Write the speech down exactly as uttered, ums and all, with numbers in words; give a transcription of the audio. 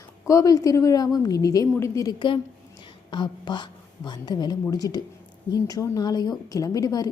கோவில் திருவிழாவும் இனிதே முடிந்திருக்க, அப்பா வந்த வேலை முடிஞ்சிட்டு இன்றோ நாளையோ கிளம்பிடுவார்.